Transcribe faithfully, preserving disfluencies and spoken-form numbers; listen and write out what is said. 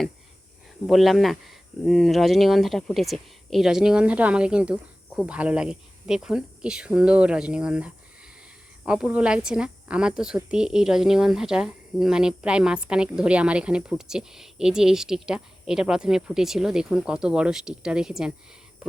বললাম না রজনীগন্ধাটা ফুটেছে, এই রজনীগন্ধাটাও আমাকে কিন্তু খুব ভালো লাগে। দেখুন কি সুন্দর রজনীগন্ধা, অপূর্ব লাগছে না? আমার তো সত্যি এই রজনীগন্ধাটা মানে প্রায় মাসখানেক ধরে আমার এখানে ফুটছে। এই যে এই স্টিকটা, এটা প্রথমে ফুটেছিল, দেখুন কত বড় স্টিকটা, দেখেছেন?